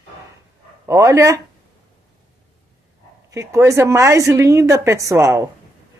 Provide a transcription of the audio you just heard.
Olha que coisa mais linda, pessoal.